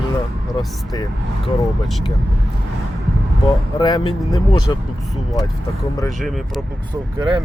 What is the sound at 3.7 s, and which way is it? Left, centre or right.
Speech, centre.